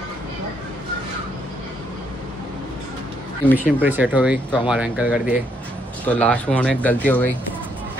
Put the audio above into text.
Machine पूरी set हो गई तो हमारे अंकल कर दिए, तो लास्ट में उन्होंने गलती हो गई।